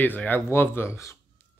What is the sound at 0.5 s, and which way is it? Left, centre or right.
Speech, left.